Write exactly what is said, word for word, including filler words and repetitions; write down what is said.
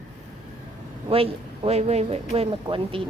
เว้ยเว้ยเว้ยเว้ยเว้ยมากวนตีน